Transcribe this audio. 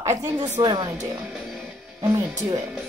I think this is what I want to do. I'm going to do it.